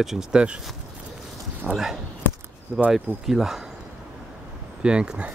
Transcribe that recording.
Pieczęć też, ale 2,5 kila. Piękny.